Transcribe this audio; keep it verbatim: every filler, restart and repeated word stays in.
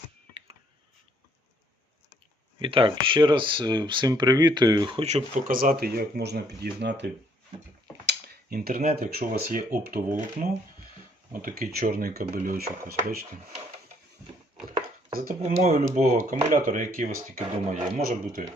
І так, ще раз е, всім привіт. Хочу показати, як можна під'єднати інтернет, якщо у вас є оптоволокно. Отакий чорний кабельочок, ось бачите. За допомогою любого акумулятора, який у вас тільки вдома є. Може бути.